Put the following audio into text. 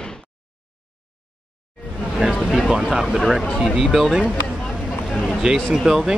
There's the people on top of the DirecTV building and the adjacent building.